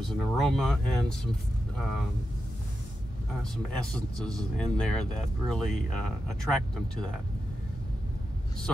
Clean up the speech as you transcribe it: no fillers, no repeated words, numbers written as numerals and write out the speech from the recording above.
There's an aroma and some essences in there that really attract them to that.